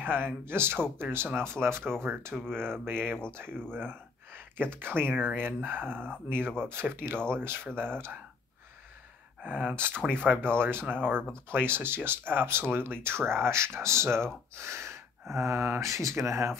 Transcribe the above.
I just hope there's enough left over to be able to get the cleaner in. Need about $50 for that. And it's $25 an hour, but the place is just absolutely trashed. So she's going to have